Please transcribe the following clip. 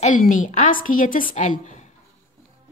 تسألني، ask هي تسأل.